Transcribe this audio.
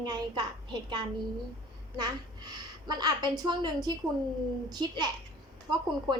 ไงกับเหตุการณ์นี้นะ มันอาจเป็นช่วงหนึ่งที่คุณคิดแหละ ว่าคุณควร